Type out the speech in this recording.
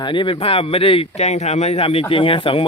อันนี้เป็นภาพไม่ได้แกล้งทำไม่ได้ทำจริงๆฮะ